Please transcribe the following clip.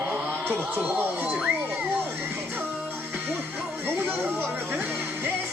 저거, 저거. 너무 잘하는 거 아니야, 걔?